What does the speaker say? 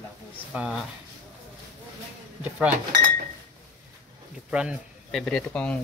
Saka Jufran. Jufran, favorito kong.